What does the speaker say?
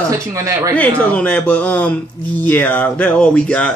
Touching on that right now. We ain't touching on that, but yeah, that all we got.